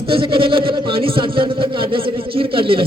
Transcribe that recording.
रस्त्याच्या कडेला ते पाणी साठल्यानंतर काढण्यासाठी चीर काढलेली.